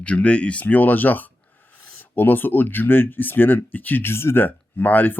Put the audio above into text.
Cümle ismi olacak. Ondan sonra o cümle ismiyenin iki cüz'ü de marife.